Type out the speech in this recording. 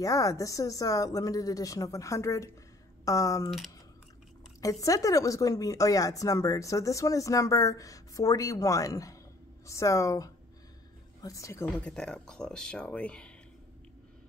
Yeah, this is a limited edition of 100. It said that it was going to be, oh yeah, it's numbered. So this one is number 41. So let's take a look at that up close, shall we?